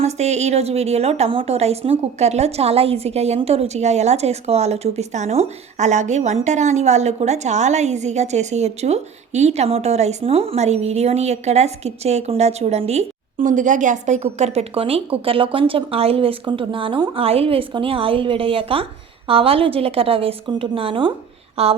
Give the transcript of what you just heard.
నమస్తే. ఈరోజు వీడియోలో టమోటో రైస్ను కుక్కర్లో చాలా ఈజీగా ఎంతో రుచిగా ఎలా చేసుకోవాలో చూపిస్తాను. అలాగే వంట రాని వాళ్ళు కూడా చాలా ఈజీగా చేసేయొచ్చు ఈ టమోటో రైస్ను. మరి వీడియోని ఎక్కడా స్కిప్ చేయకుండా చూడండి. ముందుగా గ్యాస్పై కుక్కర్ పెట్టుకొని కుక్కర్లో కొంచెం ఆయిల్ వేసుకుంటున్నాను. ఆయిల్ వేసుకొని ఆయిల్ వేడయ్యాక ఆవాలు జీలకర్ర వేసుకుంటున్నాను.